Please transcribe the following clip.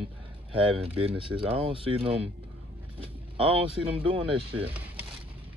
Having businesses. I don't see them doing that shit.